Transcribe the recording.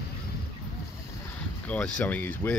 Guy selling his wares.